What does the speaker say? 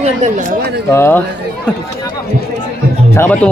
Oo. Saan ka ba?